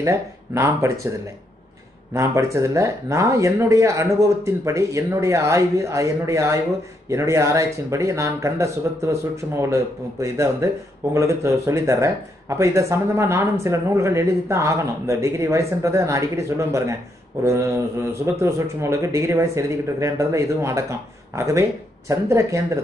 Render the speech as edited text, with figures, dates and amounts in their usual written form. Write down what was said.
நான் படித்ததில்லை. நான் என்னுடைய அனுபவத்தின்படி, என்னுடைய ஆய்வு, என்னுடைய ஆராய்ச்சியின்படி நான் கண்ட சுபத்துவ சூட்சும இதை வந்து உங்களுக்கு சொல்லித்தர்றேன். அப்போ இதை சம்மந்தமாக நானும் சில நூல்கள் எழுதித்தான் ஆகணும். இந்த டிகிரி வைஸ்ன்றதை நான் அடிக்கடி சொல்லுவேன் பாருங்க, ஒரு சுபத்துவ சூட்சும டிகிரி வைஸ் எழுதிக்கிட்டு இருக்கிறேன்றதுல இதுவும் அடக்கம். ஆகவே சந்திர கேந்திர.